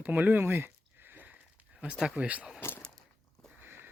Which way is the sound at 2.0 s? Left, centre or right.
Right.